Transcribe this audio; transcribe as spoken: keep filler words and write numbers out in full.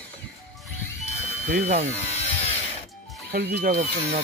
더 이상 설비 작업 끝났.